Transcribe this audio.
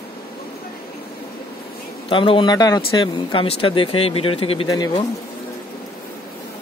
তো আমরা ওড়নাটা আর হচ্ছে কামিজটা দেখে ভিডিও থেকে বিদায় নিব।